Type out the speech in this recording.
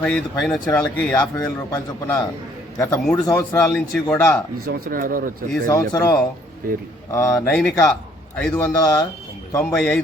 5 పైన వచ్చిన వాళ్ళకి 50,000 రూపాయల చొప్పున గత 3 సంవత్సరాల నుంచి కూడా ఈ సంవత్సరం ఎవరెవరు వచ్చారు? ఈ సంవత్సరం పేర్లు. నైనిక 595.